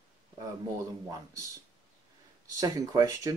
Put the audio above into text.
more than once? Second question.